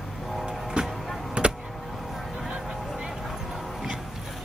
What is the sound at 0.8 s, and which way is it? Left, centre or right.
Music, right.